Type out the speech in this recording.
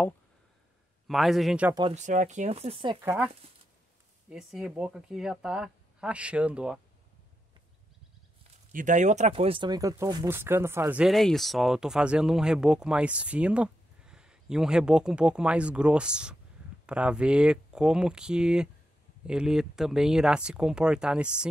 Mas a gente já pode observar que antes de secar, esse reboco aqui já tá rachando, ó. E daí outra coisa também que eu tô buscando fazer é isso, ó. Eu tô fazendo um reboco mais fino e um reboco um pouco mais grosso, para ver como que ele também irá se comportar nesse